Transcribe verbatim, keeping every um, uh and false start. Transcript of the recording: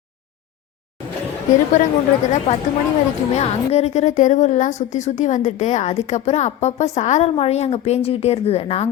திருப்பரங்குன்றத்தில் பத்து மணி வரைக்குமே அங்கே இருக்கிற தெருவெல்லாம் சுற்றி சுற்றி வந்துட்டு அதுக்கப்புறம் அப்பப்போ சாரல் மழையும் அங்கே பேஞ்சிக்கிட்டே இருந்தது. நாங்கள்.